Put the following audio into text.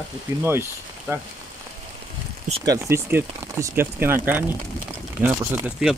Επινόηση. Κοιτάξτε. Πώς καθίστηκε, τι σκέφτηκε να κάνει για να προστατευτεί.